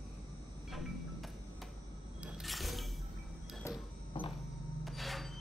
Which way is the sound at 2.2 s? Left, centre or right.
Centre.